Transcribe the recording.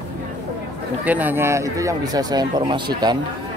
Mungkin hanya itu yang bisa saya informasikan.